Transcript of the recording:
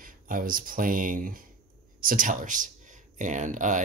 I was playing Satellarz, and I